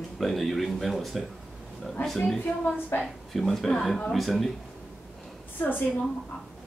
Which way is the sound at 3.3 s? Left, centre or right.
Centre.